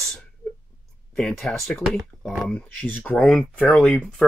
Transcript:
Fantastically. She's grown fairly